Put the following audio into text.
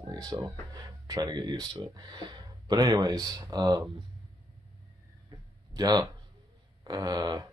So I'm trying to get used to it. But anyways, yeah.